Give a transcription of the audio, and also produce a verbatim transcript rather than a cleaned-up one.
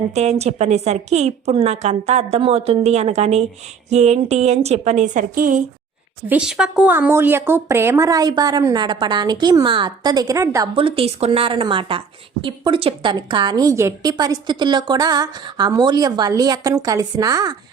అంతే అని చెప్పనేసరికి ఇప్పుడు నాకు అంతా అర్థమవుతుంది అనగానే ఏంటి అని చెప్పనేసరికి విశ్వకు అమూల్యకు ప్రేమ రాయబారం నడపడానికి మా అత్త దగ్గర డబ్బులు తీసుకున్నారన్నమాట. ఇప్పుడు చెప్తాను. కానీ ఎట్టి పరిస్థితుల్లో కూడా అమూల్య వల్లి అక్కను కలిసినా.